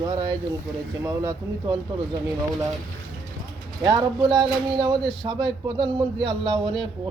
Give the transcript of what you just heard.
দোয়ার আয়োজন করেছে মাওলা, তুমি তো অন্তর্যামী মাওলা। ইয়া রব্বুল আলামিন, আমাদের সাবেক প্রধানমন্ত্রী আল্লাহ অনেক।